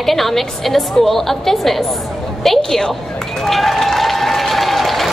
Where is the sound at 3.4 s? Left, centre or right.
Centre.